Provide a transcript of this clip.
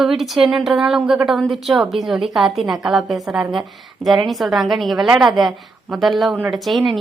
வீட்டு செயின்ன்றதுனால உங்ககிட்ட வந்துச்சோ அப்படின்னு சொல்லி கார்த்தி நக்கலா பேசுறாருங்க. ஜனனி சொல்றாங்க, நீங்க விளையாடாத, முதல்ல உன்னோட செயினை நீ